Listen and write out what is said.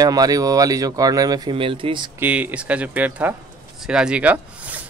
हमारी वो वाली जो कॉर्नर में फीमेल थी, इसका जो पेड़ था सिराजी का,